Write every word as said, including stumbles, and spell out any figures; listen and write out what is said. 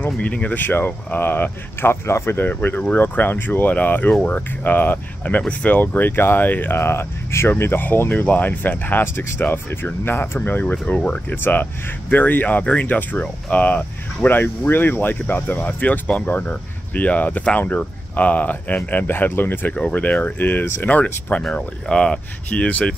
Meeting of the show. Uh, topped it off with a, with a real crown jewel at uh, Urwerk. Uh, I met with Phil, great guy, uh, showed me the whole new line, fantastic stuff. If you're not familiar with Urwerk, it's uh, very, uh, very industrial. Uh, what I really like about them, uh, Felix Baumgartner, the, uh, the founder, Uh, and, and the head lunatic over there, is an artist primarily. Uh, he is a